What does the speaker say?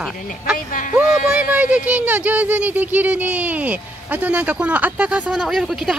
バイバイ。おー、バイバイできんの、上手にできるね。あとなんかこのあったかそうなお洋服着て。